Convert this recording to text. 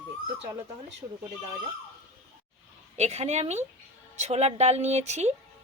তো চলো তাহলে শুরু করে দেওয়া যাক। এখানে আমি ছোলার ডাল নিয়েছি।